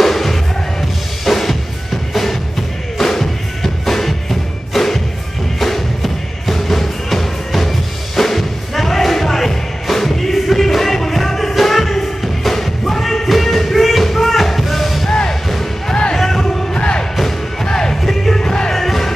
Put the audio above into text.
Now everybody, can you scream hey without the sign? 1, 2, 3, 4. Hey, hey, hey, hey. Think about it.